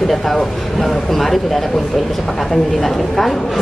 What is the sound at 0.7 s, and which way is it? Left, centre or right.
Speech, centre.